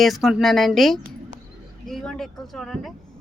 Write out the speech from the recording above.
వేసుకుంటున్నానండి. ఇదిగోండి ఇక్కలు చూడండి.